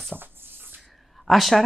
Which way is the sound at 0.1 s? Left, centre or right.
Right.